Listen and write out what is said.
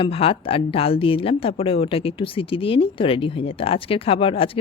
ভাত আর ডাল দিয়ে দিলাম, তারপরে ওটাকে একটু সিটি দিয়ে নিই, তো রেডি হয়ে যায়। তো আজকের খাবার আজকে।